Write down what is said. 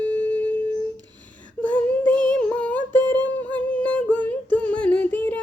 వందే మాతరం అన్న గొంతు మనదిరా.